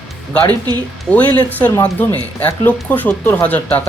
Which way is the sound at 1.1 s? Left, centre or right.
Centre.